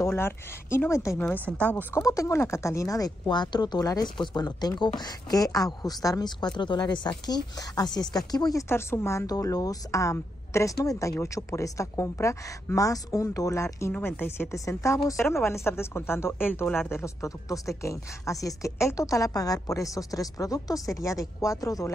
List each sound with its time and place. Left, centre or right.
0.0 s a woman's voice: left
1.6 s speech: centre
2.0 s a woman's voice: left
3.3 s speech: left
8.6 s a woman's voice: left
9.3 s a woman's voice: left
14.0 s speech: left
14.5 s a woman's voice: left